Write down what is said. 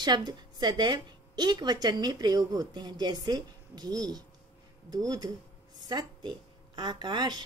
शब्द सदैव एक वचन में प्रयोग होते हैं, जैसे घी, दूध, सत्य, आकाश।